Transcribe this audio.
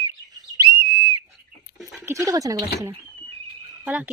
কিছুই তো করছে না গো, পাচ্ছি না। পালা।